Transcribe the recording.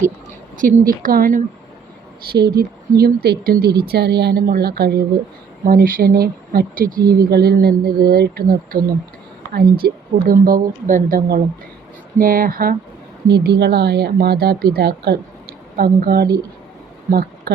ചിന്തിക്കാനും ശരിയും തെറ്റും തിരിച്ചറിയാനുമുള്ള കഴിവ് മനുഷ്യനെ മറ്റു ജീവികളിൽ നിന്ന് വേറിട്ടു നിർത്തുന്നു. 5. കുടുംബവും ബന്ധങ്ങളും. സ്നേഹനിധികളായ മാതാപിതാക്കൾ, പങ്കാളി, മക്കൾ.